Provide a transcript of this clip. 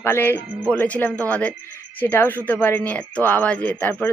সকালে বলেছিলাম তোমাদের, সেটাও শুতে পারিনি এত আওয়াজে। তারপরে।